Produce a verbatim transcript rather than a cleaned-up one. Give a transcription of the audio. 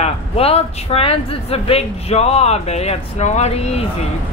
Well, transit's a big job, eh? It's not easy.